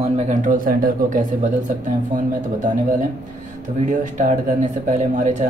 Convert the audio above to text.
Phone में control centre को कैसे बदल सकते हैं फ़ोन में, तो बताने वाले हैं। तो वीडियो स्टार्ट करने से पहले हमारे चैनल।